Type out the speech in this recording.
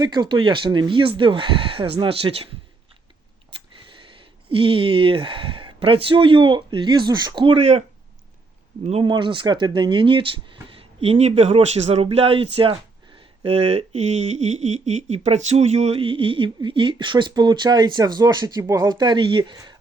То я ще ним їздив, значить. І працюю, лізу шкури, ну, можна сказати, день і ніч, і ніби гроші заробляються, і працюю, і щось виходить в зошиті бухгалтерії.